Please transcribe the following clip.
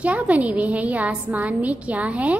क्या बने हुए हैं ये आसमान में, क्या है?